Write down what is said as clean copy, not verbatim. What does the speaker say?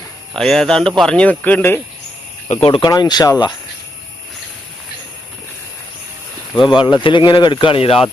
അത് ഏതാണ്ട് പറഞ്ഞു നിൽക്കുന്നുണ്ട്, കൊടുക്കണം ഇൻഷാല്ല. ഇപ്പൊ വെള്ളത്തിലിങ്ങനെ കിടക്കുകയാണ്. രാത്രി.